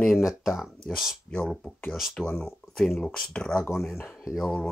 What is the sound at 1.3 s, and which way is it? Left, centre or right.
Speech, centre.